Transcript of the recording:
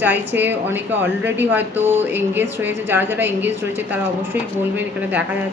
চাইছে, অনেকে অলরেডি হয়তো এঙ্গেজ রয়েছে। যারা যারা এঙ্গেজ রয়েছে তারা অবশ্যই বলবেন। এখানে দেখা যাচ্ছে।